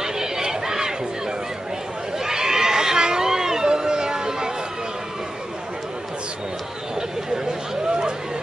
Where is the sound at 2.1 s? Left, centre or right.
Right.